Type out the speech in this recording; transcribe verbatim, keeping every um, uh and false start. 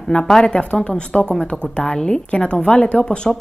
Να πάρετε αυτόν τον στόκο με το κουτάλι και να τον βάλετε όπως